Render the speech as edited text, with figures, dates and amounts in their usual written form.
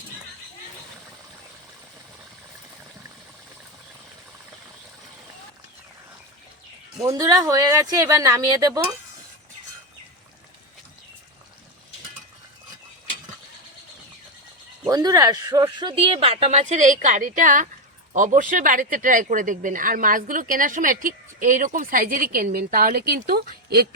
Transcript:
বন্ধুরা হয়ে গেছে, এবার নামিয়ে দেব। বন্ধুরা সর্ষে দিয়ে বাটা মাছের এই কারিটা অবশ্যই বাড়িতে ট্রাই করে দেখবেন। আর মাছগুলো কেনার সময় ঠিক এইরকম সাইজেরই কিনবেন, তাহলে কিন্তু একটু।